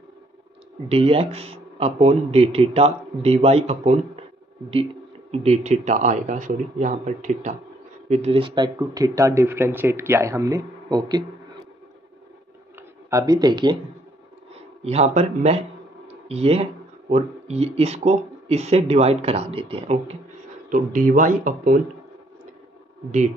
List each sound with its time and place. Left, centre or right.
0.8 s speech: right
5.3 s speech: right
12.7 s speech: centre
14.8 s speech: right
20.7 s speech: right